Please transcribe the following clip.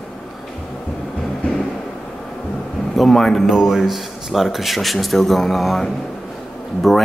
Don't mind the noise. There's a lot of construction still going on. Brand